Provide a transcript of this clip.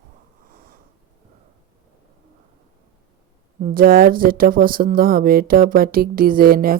যার যেটা পছন্দ হবে। এটা বাটিক ডিজাইন।